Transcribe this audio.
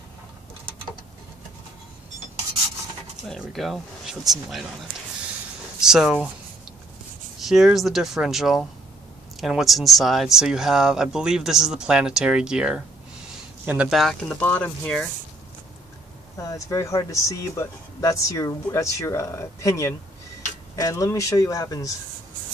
There we go. Shed some light on it. So here's the differential and what's inside. So you have, I believe this is the planetary gear. In the back and the bottom here, it's very hard to see, but that's your pinion. And let me show you what happens.